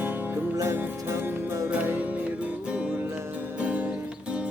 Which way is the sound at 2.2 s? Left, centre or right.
Right.